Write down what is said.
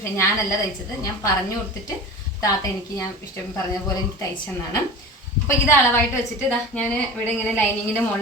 പക്ഷെ ഞാനല്ല തയ്ച്ചത്, ഞാൻ പറഞ്ഞു കൊടുത്തിട്ട് താത്ത എനിക്ക് ഞാൻ ഇഷ്ടം പറഞ്ഞ പോലെ എനിക്ക് തയ്ച്ചെന്നാണ്. അപ്പോൾ ഇത് അളവായിട്ട് വെച്ചിട്ട് ഇതാ ഞാൻ ഇവിടെ ഇങ്ങനെ ലൈനിങ്ങിന്റെ മുകളിൽ.